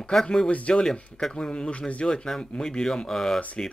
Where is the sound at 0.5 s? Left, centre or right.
Left.